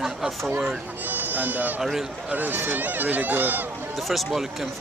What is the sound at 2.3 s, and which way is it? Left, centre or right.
Speech, right.